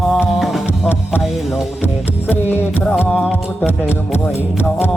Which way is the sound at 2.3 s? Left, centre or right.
Left.